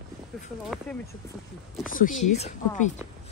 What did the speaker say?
Ти сказала, семечок сухих. Сухих купіть.